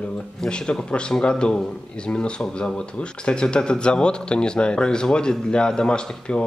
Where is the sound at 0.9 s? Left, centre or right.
Left.